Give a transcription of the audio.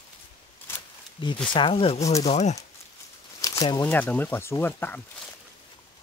Đi từ sáng giờ cũng hơi đói rồi. Xem có nhặt được mấy quả sú ăn tạm.